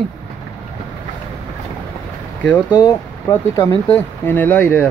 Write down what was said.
Quedó todo prácticamente en el aire.